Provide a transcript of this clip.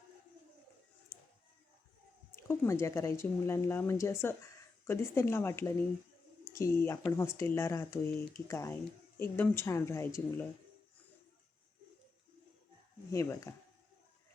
खूप मजा करायची मुलांना, म्हणजे असं कधीच त्यांना वाटलं नाही की आपण हॉस्टेलला राहतो आहे की काय. एकदम छान राहायची मुलं. हे बघा.